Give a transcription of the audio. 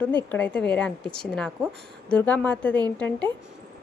ఇక్కడైతే వేరే అనిపించింది నాకు. దుర్గామాతది ఏంటంటే.